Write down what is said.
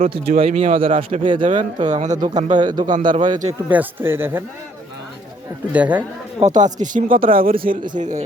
ঐতিহ্যবাহী মিয়াবাজার আসলে পেয়ে যাবেন। তো আমাদের দোকানদার ভাই হচ্ছে একটু ব্যস্ত, এই দেখেন একটু দেখায় কত আজকে সিম কত টাকা করে?